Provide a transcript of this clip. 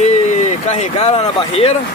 Carregar lá na barreira.